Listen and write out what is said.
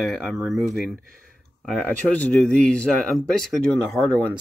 I'm removing. I chose to do these. I'm basically doing the harder ones.